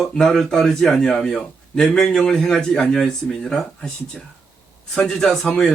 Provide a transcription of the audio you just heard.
나를 따르지 아니하며 내 명령을 행하지 아니하였음이니라 하신지라. 선지자 사무엘.